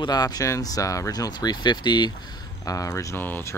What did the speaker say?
With options, original 350, original.